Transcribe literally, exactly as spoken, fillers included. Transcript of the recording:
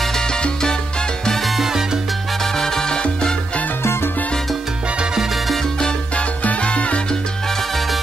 (no speech)